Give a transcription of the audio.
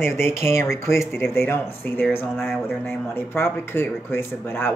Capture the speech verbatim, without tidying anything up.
If they can request it, if they don't see theirs online with their name on it, they probably could request it, but I